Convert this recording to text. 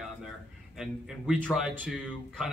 On there. And we try to kind